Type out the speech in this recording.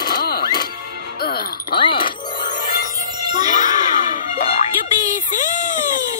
Yupi, sí.